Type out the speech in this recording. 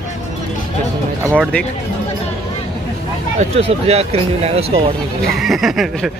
Award देख। अच्छा, सबसे ज़्यादा क्रिंज बनाएगा उसको अवार्ड मिलेगा।